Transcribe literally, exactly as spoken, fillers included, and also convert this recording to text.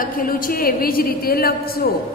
લખેલું છે એવી જ રીતે લખશો.